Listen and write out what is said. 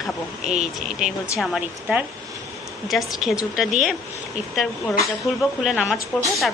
খাবো। এই যে এটাই হচ্ছে আমার ইফতার। জাস্ট খেজুরটা দিয়ে ইফতার, রোজা খুলবো, খুলে নামাজ পড়বো। তারপর।